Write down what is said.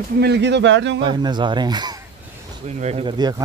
मिल गई तो बैठ जाऊंगा। भाई नज़ारे हैं, इनवाइट कर दिया।